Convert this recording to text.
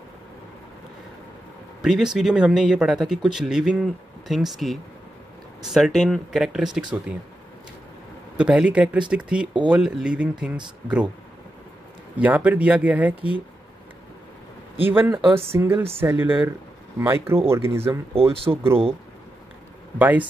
Previous video में हमने ये पढ़ा था कि कुछ लिविंग थिंग्स की सर्टेन कैरेक्टरिस्टिक्स होती हैं। तो पहली कैरेक्टरिस्टिक थी all living things grow. यहाँ पर दिया गया है कि even a single cellular micro organism also grow by